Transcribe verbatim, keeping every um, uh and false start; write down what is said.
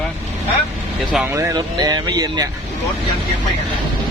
ฮะ เกียร์สองเลยรถแอร์ไม่เย็นเนี่ย รถยันเกียร์แปดเลย